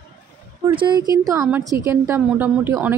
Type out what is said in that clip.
পর্যায়ে কিন্তু আমার চিকেনটা মোটামুটি অনেক।